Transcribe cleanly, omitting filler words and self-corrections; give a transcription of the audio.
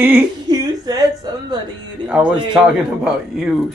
You said somebody. You didn't I was talking about you.